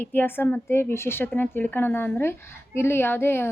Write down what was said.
ಇತಿಹಾಸ ಮತ್ತು ವಿಶೇಷತೆನ ತಿಳ್ಕೊಳ್ಳೋಣ ಅಂದರೆ ಇಲ್ಲಿ ಯಾವುದೇ.